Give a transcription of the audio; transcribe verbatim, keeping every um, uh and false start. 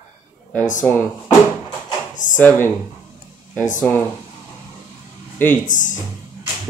Nson, seven, nson, eight.